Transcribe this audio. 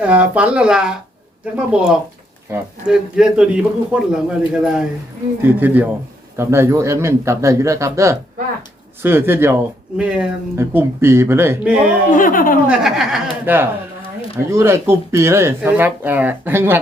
ฝันและล่ะจังมาบอก ครับ ได้ตัวดีมันคือคนหลังอะไรก็ได้ ที่เดียวจำได้อยู่แอดมินจำได้อยู่แล้วครับเด้อ ว่า ซื้อที่เดียว แม่น ให้กุ้มปีไปเลย แม่น ได้อายุได้กุ้มปีเลยสำหรับงวด